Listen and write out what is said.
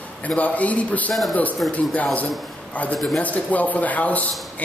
And about 80% of those 13,000 are the domestic well for the house.